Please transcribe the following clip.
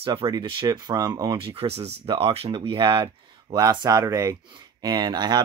Stuff ready to ship from OMGChris's, the auction that we had last Saturday, and I had